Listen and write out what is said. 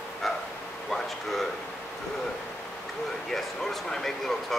Watch, good, good, good. Yes, notice when I make little tugs.